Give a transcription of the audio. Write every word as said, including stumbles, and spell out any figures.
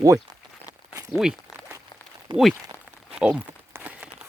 อุ้ย อุ้ย อุ้ย อม